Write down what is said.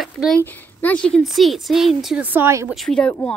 And as you can see, it's leaning to the side, which we don't want.